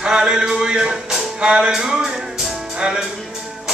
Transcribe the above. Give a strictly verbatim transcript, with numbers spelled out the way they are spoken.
Hallelujah, hallelujah, hallelujah.